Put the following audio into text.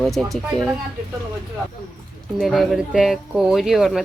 ചേച്ചിക്ക് ഇന്നലെ ഇവിടുത്തെ കോരി ഒരെണ്ണം.